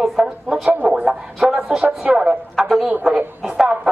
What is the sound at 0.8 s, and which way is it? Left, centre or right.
Speech, right.